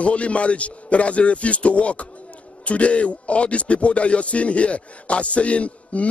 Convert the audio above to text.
Holy marriage that has refused to work. Today, all these people that you're seeing here are saying no.